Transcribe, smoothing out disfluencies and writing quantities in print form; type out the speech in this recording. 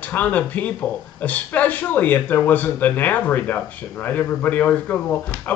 Ton of people, especially if there wasn't the NAV reduction, right? Everybody always goes, well, I